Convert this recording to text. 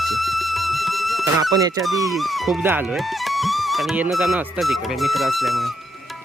पण आपण याच्या आधी खूपदा आलोय आणि येणं जाणं असतं तिकडे मित्र असल्यामुळे.